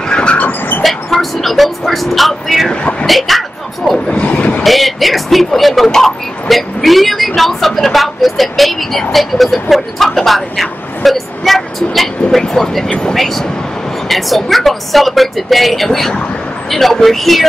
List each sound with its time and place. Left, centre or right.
0.1 s vehicle: centre
0.4 s vehicle: left
0.8 s vehicle: centre
2.7 s speech: left
3.1 s a sound: centre
4.2 s vehicle: left
4.6 s speech: centre